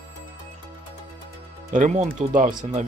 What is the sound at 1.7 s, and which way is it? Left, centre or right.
Speech, centre.